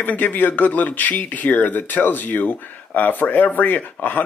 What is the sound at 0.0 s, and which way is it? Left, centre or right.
Speech, left.